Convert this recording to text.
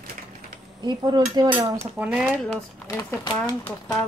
Y por último le vamos a poner este pan tostado.